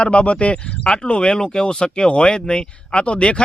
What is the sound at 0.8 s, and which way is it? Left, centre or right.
Speech, left.